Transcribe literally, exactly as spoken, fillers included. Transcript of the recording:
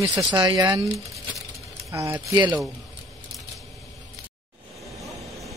Sa cyan at yellow.